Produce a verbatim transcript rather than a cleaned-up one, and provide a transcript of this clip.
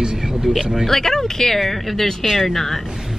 Easy. I'll do it tonight. Like, I don't care if there's hair or not.